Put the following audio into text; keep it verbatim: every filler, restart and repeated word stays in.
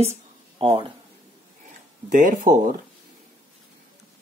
Odd. Therefore,